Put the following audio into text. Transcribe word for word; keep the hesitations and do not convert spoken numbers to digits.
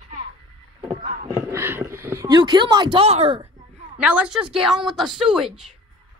You killed my daughter! Now let's just get on with the sewage.